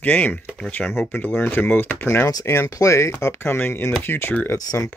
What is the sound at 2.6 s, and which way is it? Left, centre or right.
Speech, left.